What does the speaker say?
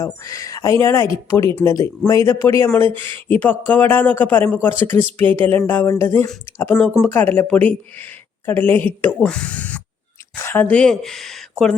അതിനാണ് അരിപ്പൊടി ഇടുന്നത്. മൈദപ്പൊടി നമ്മൾ ഈ പൊക്കവട എന്നൊക്കെ പറയുമ്പോൾ കുറച്ച് ക്രിസ്പി ആയിട്ടല്ലേ ഉണ്ടാവേണ്ടത്. അപ്പം നോക്കുമ്പോൾ കടലപ്പൊടി കടല ഇട്ടു. അത്.